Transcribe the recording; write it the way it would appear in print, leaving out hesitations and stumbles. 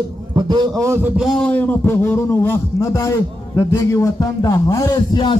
په دې او زه بیا وایم، پیغورونو وخت نه دی. د دغه وطن د هر سیاسي.